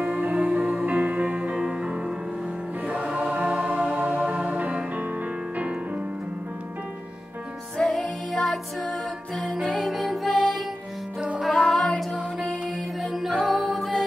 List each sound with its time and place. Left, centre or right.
0.0 s music: right
7.7 s music: centre
11.1 s music: right
11.4 s music: centre